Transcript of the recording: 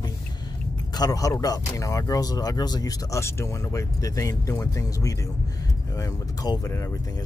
Huddled up. You know, our girls are used to us doing the way that they doing things we do, and with the COVID and everything.